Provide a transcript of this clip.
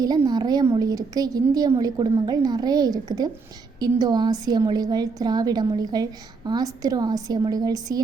நிறைய மொழி இருக்குது. இந்திய மொழி குடும்பங்கள் நிறைய இருக்குது. இந்தோ ஆசிய மொழிகள், திராவிட மொழிகள், ஆஸ்திரோ ஆசிய மொழிகள்,